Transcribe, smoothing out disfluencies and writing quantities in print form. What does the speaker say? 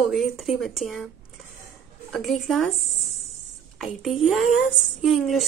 हो गई, 3 बच्चे हैं। अगली क्लास IT की I guess या इंग्लिश।